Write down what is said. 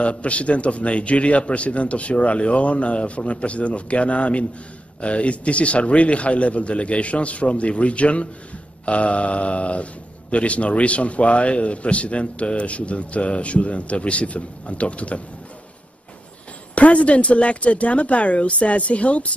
President of Nigeria, President of Sierra Leone, former President of Ghana. I mean, this is a really high-level delegations from the region. There is no reason why the President shouldn't visit them and talk to them. President-elect Adama Barrow says he hopes